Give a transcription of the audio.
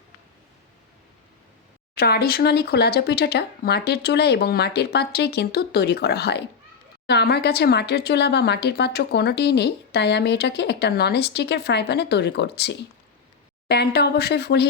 Traditionally খোলাজা পিঠাটা মাটির চুলা এবং মাটির পাত্রেই কিন্তু তৈরি করা হয়। তো আমার কাছে মাটির চুলা বা মাটির পাত্র কোনোটিই নেই, তাই আমি এটাকে একটা ননস্টিকের ফ্রাই প্যানে তৈরি করছি। প্যানটা অবশ্যই ফুল।